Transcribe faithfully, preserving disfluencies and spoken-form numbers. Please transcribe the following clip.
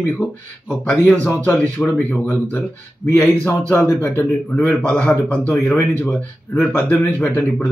మీకు ఒక పదిహేను సంవత్సరాల లిస్ట్ కూడా మీకు ఇవ్వగలుగుతారు. మీ ఐదు సంవత్సరాలది పెట్టండి, రెండు వేల పదహారు పంతొమ్మిది ఇరవై నుంచి రెండు వేల పద్దెనిమిది నుంచి పెట్టండి ఇప్పుడు.